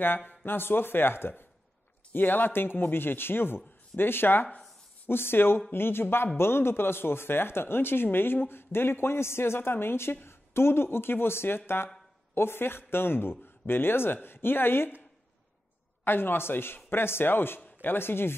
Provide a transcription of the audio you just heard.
Na sua oferta. E ela tem como objetivo deixar o seu lead babando pela sua oferta antes mesmo dele conhecer exatamente tudo o que você está ofertando, beleza? E aí, as nossas pré-sales, elas se dividem.